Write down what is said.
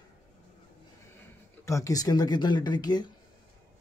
टाकी इसके अंदर कितना लीटर की है?